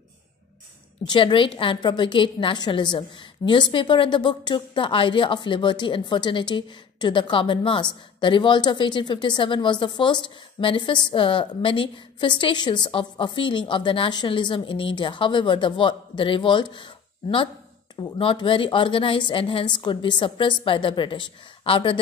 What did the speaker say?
Generate and propagate nationalism. Newspaper and the book took the idea of liberty and fraternity to the common mass. The revolt of 1857 was the first manifestations of a feeling of the nationalism in India. However, the revolt not very organized and hence could be suppressed by the British. After